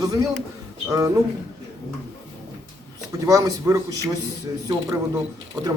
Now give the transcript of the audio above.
Зрозуміло. Ну, сподіваємось, вироку щось з цього приводу отримати.